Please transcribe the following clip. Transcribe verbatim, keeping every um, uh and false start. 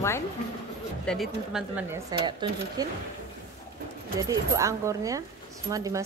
Wine. Jadi teman-teman ya, saya tunjukin. Jadi itu anggurnya semua dimasukkan.